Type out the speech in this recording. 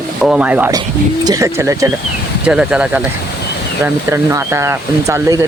Oh my God. चलो चलो चलो चलो चला चला. तर मित्रांनो, आता आपण चाललोय घरी.